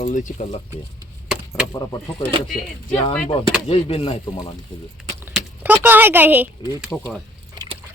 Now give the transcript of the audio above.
लय चिकन लागते. रप्पा रप्पा ठोकळ्यापेक्षा ते अनुभव जय बिन नाही तुम्हाला आणि त्याचं. ठोकळा आहे का हे? हे ठोकळा आहे.